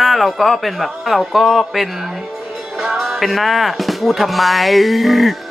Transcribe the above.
เราก็เป็นแบบเราก็เป็นหน้าพูดทำไม